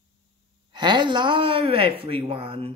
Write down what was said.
Hello everyone.